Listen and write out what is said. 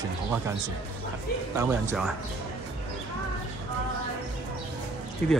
傳統啊，嗰陣時，大家有冇印象啊？呢啲係。